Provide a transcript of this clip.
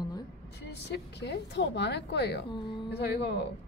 70개? 더 많을 거예요. 그래서 이거.